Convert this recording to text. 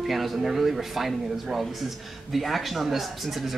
Pianos, and they're really refining it as well. This is the action on this, since it is a